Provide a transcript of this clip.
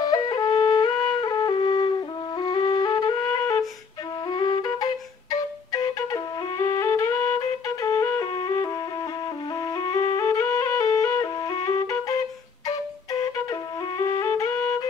(no speech)